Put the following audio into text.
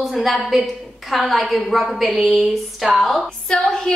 And that bit kind of like a rockabilly style. So here